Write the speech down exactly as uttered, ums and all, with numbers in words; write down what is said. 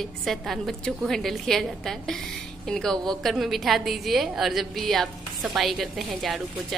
शैतान बच्चों को हैंडल किया जाता है। इनको वॉकर में बिठा दीजिए और जब भी आप सफाई करते हैं, झाड़ू पोछा।